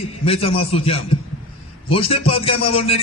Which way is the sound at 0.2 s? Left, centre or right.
Centre.